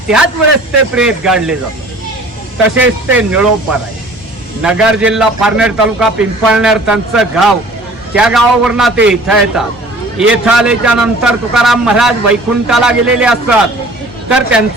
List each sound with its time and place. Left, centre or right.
0.9 s a man's voice: centre
2.7 s speech: right
3.2 s a man's voice: centre